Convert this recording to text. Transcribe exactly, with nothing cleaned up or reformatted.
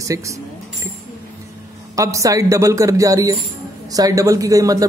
Six. ठीक, अब side double कर जा रही है, साइड डबल की गई मतलब।